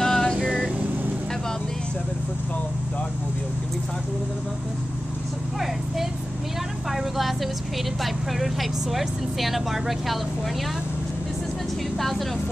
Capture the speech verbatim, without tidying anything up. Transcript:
Dogger evolved in. Seven foot tall dogmobile. Can we talk a little bit about this? Of course. It's made out of fiberglass. It was created by Prototype Source in Santa Barbara, California. This is the two thousand four.